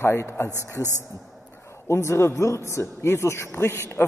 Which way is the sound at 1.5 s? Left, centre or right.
Left.